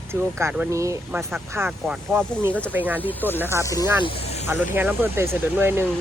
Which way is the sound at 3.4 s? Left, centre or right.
Centre.